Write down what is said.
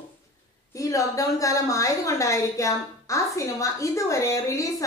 ഈ ലോക്ക്ഡൌൺ കാലമായതുകൊണ്ടായിരിക്കാം ആ സിനിമ ഇതുവരെ റിലീസ്.